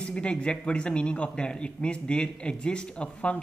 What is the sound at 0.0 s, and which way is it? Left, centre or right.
Speech, left.